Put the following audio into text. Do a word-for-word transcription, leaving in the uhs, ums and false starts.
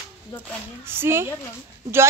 Yo también. Sí. Ayer lo vi. Yo.